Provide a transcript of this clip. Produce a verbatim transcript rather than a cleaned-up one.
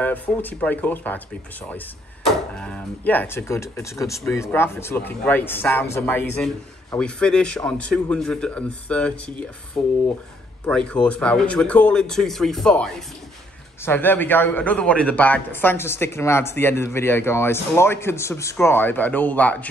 Uh, forty brake horsepower to be precise. Um, yeah, it's a good, it's a good smooth graph. It's looking great. Sounds amazing. And we finish on two hundred and thirty-four brake horsepower, which we're calling two three five. So there we go, another one in the bag. Thanks for sticking around to the end of the video, guys. Like and subscribe and all that.